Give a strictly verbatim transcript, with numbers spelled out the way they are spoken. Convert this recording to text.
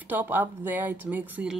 Top up there, it makes it.